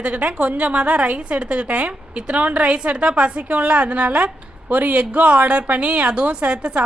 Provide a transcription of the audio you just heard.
எடுத்துக்கிட்டேன். கொஞ்சமாக தான் ரைஸ் எடுத்துக்கிட்டேன். இத்தனோண்டு ரைஸ் எடுத்தால் பசிக்கும்ல, அதனால ஒரு எக்கும் ஆர்டர் பண்ணி அதுவும் சேர்த்து.